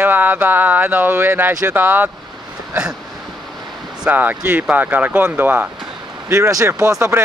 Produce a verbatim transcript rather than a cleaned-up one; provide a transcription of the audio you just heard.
はバーの上ナイスシュート。さあキーパーから今度はリブラシーポストプレー。